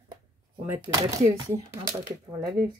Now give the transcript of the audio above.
Pour mettre le papier aussi, hein, pas que pour laver.